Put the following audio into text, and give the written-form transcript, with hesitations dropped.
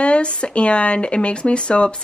And it makes me so upset.